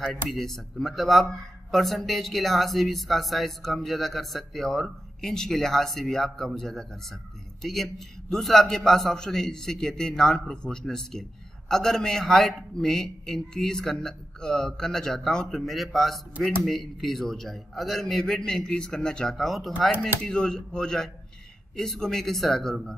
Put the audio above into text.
Height भी दे सकते हो। मतलब आप परसेंटेज के लिहाज से भी इसका साइज़ कम ज़्यादा कर सकते हैं और इंच के लिहाज से भी आप कम ज़्यादा कर सकते हैं, ठीक है। दूसरा आपके पास ऑप्शन है जिसे कहते हैं non proportional scale. अगर मैं हाइट में इंक्रीज़ करना चाहता हूँ तो मेरे पास विड्थ में इंक्रीज़ हो जाए, अगर मैं विड्थ में इंक्रीज़ करना चाहता हूँ तो हाइट में इंक्रीज़ हो जाए। इसको मैं किस तरह करूँगा?